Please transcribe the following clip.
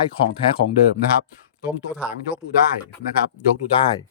ของแท้ของเดิมนะครับ ตรงตัวถังยกดูได้นะครับ ยกดูได้